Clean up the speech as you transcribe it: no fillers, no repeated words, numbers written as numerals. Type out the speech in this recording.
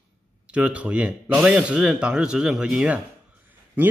就是偷银，老百姓当时只认可银元。你。